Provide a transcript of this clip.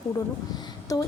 পুরনো। তো।